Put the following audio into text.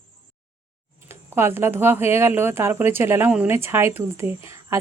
কলতলা ধোয়া হয়ে গেল, তারপরে চলে এলাম উনুনে ছাই তুলতে।